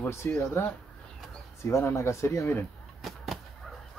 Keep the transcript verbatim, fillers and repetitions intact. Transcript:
Bolsillo de atrás, si van a una cacería, miren.